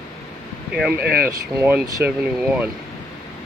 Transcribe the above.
MS 171.